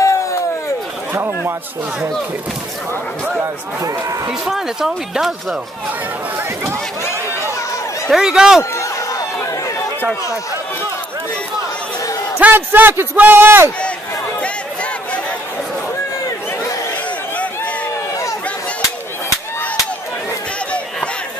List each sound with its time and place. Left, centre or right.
0.0 s a sound: left
1.1 s speech: right
4.3 s speech: centre
8.1 s speech: centre
8.7 s chatter: left
12.4 s a man's voice: right